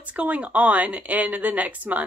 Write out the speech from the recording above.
What's going on in the next month?